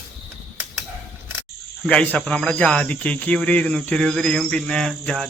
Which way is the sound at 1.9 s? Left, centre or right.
Centre.